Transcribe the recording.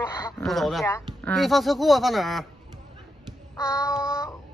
不走的。给你放车库啊，放哪儿？嗯。